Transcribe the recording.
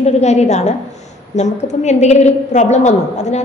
ഒരു കാര്യം ഇതാണ്, നമുക്കിപ്പം എന്തെങ്കിലും ഒരു പ്രോബ്ലം വന്നു, അതിനകത്ത്.